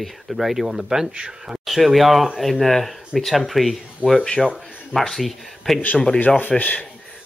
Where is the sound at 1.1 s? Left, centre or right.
Right.